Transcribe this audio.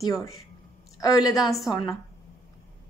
Diyor. Öğleden sonra.